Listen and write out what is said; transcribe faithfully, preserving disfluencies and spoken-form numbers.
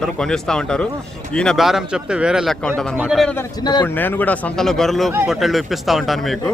కొనిస్తా ఉంటారు. ఈయన బేరం చెప్తే వేరే లెక్క ఉంటది అనమాట. ఇప్పుడు నేను కూడా సంతలో గొర్రెలు పొట్టేళ్ళు ఇప్పిస్తా ఉంటాను మీకు.